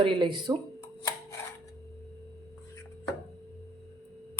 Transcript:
કરી લઈશું.